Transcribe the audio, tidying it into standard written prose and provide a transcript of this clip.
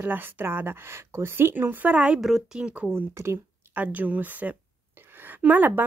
La strada, così non farai brutti incontri, aggiunse. Ma la